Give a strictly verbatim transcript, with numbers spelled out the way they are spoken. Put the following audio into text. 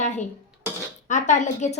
आहे. आता लगेच.